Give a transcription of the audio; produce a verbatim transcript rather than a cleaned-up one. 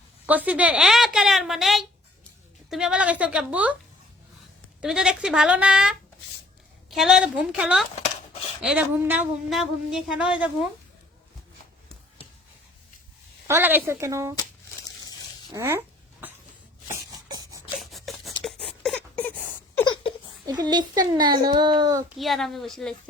কষি দে এ কারে আর মানে তুমি আবার লাগাইছো কাব্বু? তুমি তো দেখছি ভালো না। খেলো, এটা ভুম খেলো, এটা ভুম নাও, ভুম নাও, ভুম দিয়ে খেলো, এটা ভুম। আবার লাগাইছো কেন? হ্যাঁ, এটা লিখছেন না লো, কি আর আমি বসে লিখছি।